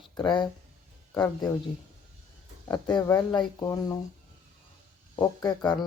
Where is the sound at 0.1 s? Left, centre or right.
Centre.